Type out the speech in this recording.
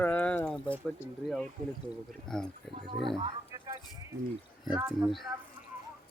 ಭಯಪಟ್ಟಿಲ್ಲ ರೀ, ಅವ್ರ ಕೈಲಿ ತೊಗೋಬೇಕ್ರಿ. ಹಾಂ ರೀ. ಹ್ಞೂ. ಹೇಳ್ತೀನಿ ರೀ.